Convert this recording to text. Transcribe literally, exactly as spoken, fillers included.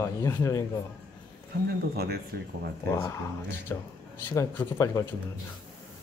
이 년 전인가. 삼 년도 더 됐을 것 같아요, 지금. 와, 진짜 시간이 그렇게 빨리 갈 줄 몰랐네.